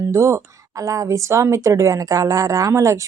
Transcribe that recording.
ఉందో అలా విశ్వామిత్రుడి వెనకాల రామలక్ష్మణులు.